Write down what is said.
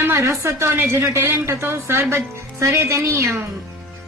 રસ હતો અને જેનો ટેલેન્ટ હતો, સરે તેની.